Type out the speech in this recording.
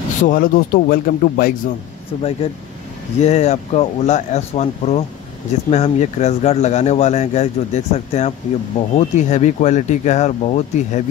So hello दोस्तों, welcome to bike zone. So biker, ये है आपका ओला S1 Pro, जिसमें हम ये क्रैश गार्ड लगाने वाले हैं गाइस। जो देख सकते हैं आप, ये बहुत ही हैवी क्वालिटी का है और बहुत ही हैवी।